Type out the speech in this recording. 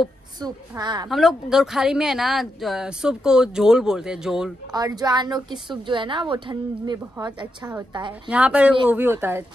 Soup. हाँ, हम लोग गोरखाली में है ना, सूप को झोल बोलते हैं, झोल। और ज्वानो की सूप जो है ना वो ठंड में बहुत अच्छा होता है। यहाँ पर वो भी होता है।